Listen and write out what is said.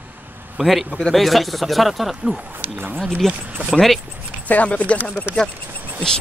Bang Heri, Coba kita kejar lagi, kita kejar. Sorot, sorot. Duh, hilang lagi dia. Bang Heri. Saya ambil kejar, saya ambil kejar. Ish.